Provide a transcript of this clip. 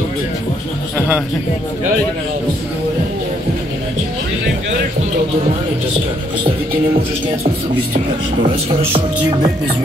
Ага. Говорите, пожалуйста. Ты же им говоришь, что Дурман и тоска, оставить ты не можешь, нет смысла без тебя. Но раз хорошо тебе без.